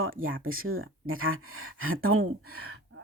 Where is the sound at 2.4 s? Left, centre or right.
Right.